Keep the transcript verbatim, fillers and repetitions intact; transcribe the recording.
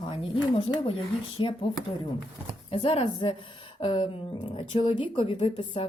І, можливо, я їх ще повторю. Зараз ем, чоловікові виписав.